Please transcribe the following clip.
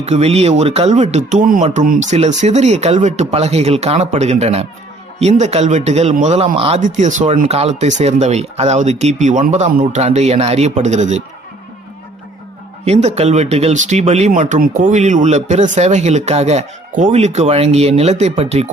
வெளியே ஒரு கல்வெட்டு தூண் மற்றும் சில சிதறிய கல்வெட்டு பலகைகள் காணப்படுகின்றன. இந்த கல்வெட்டுகள் முதலாம் ஆதித்ய சோழன் காலத்தை சேர்ந்தவை, அதாவது கிபி 9ஆம் நூற்றாண்டு என அறியப்படுகிறது. இந்த கல்வெட்டுகள் ஸ்ரீபலி மற்றும் கோவிலில் உள்ள பிற சேவைகளுக்காக கோவிலுக்கு வழங்கிய நிலத்தை பற்றி.